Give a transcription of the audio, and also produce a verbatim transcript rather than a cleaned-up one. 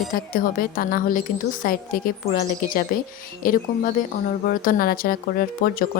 থাকতে হবে, তা না হলে কিন্তু সাইড থেকে পোড়া লেগে যাবে। এরকমভাবে অনবরত নাড়াচাড়া করার পর যখন